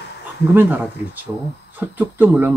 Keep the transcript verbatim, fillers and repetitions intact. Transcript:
황금의 나라들이죠. 서쪽도 물론.